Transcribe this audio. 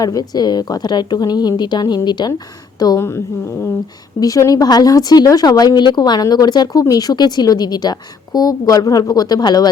পারবে যে কথাটা একটুখানি হিন্দি টান হিন্দি টান। তো ভীষণই ভালো ছিল, সবাই মিলে খুব আনন্দ করেছে। আর খুব মিশুকে ছিল দিদিটা, খুব গল্প টল্প করতে ভালোবাসে।